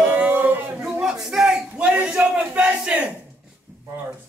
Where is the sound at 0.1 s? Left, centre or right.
Right.